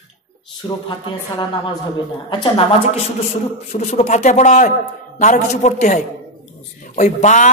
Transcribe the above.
সূরা ফাতিহা ছাড়া নামাজ হবে না। আচ্ছা, নামাজে কি শুধু সূরা ফাতিহা পড়া হয় না আরো কিছু পড়তে হয়? ওই বা।